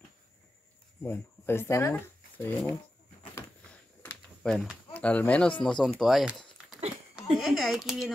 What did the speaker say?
Bueno, ahí estamos, seguimos. Bueno, al menos no son toallas. Venga, aquí viene.